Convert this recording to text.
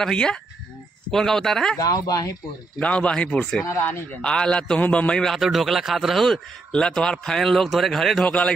भैया कौन गाँव उतारा है? गांव बाहीपुर। गांव बाहीपुर से। थाना रानीगंज। आ ला तुम बम्बई में रहते ढोकला खात रहू, ला तुम्हार फैन लोग तोरे घरे ढोकला।